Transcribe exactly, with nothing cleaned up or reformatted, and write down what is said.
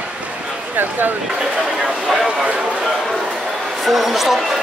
Volgende stop.